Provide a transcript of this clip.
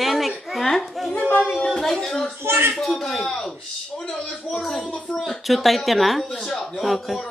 Nenek, hah? Barbie no like it because it's too tight. Oh no, there's water on the front. Too tight tiha ona? Oke.